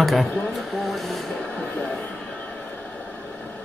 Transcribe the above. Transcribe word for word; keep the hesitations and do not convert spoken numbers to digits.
Okay. Join the forward movement today.